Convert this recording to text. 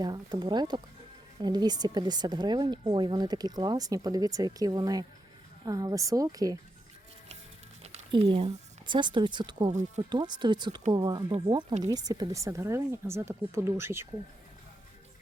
Табуреток 250 гривень. Ой, вони такі класні, подивіться, які вони високі. І це 100% котон, 100% бавовна, 250 гривень за таку подушечку.